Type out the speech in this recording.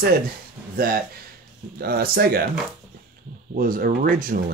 Said that Sega was originally